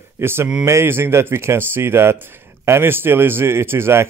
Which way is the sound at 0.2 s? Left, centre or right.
Right.